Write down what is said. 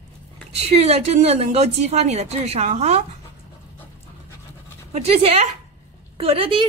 吃的真的能够激发你的智商哈！我之前搁这地。